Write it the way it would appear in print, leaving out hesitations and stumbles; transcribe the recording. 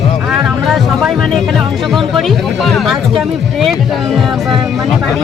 আর আমরা সবাই মানে এখানে অংশগ্রহণ করি। আজকে আমি ব্রেড মানে বানিয়ে।